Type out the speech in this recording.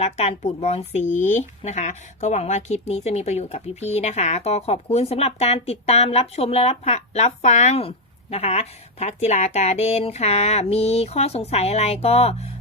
รักการปลูกบอนสีนะคะ ก็หวังว่าคลิปนี้จะมีประโยชน์กับพี่ๆนะคะ ก็ขอบคุณสำหรับการติดตามรับชมและรับฟังนะคะพักจิราการ์เด้นค่ะ มีข้อสงสัยอะไรก็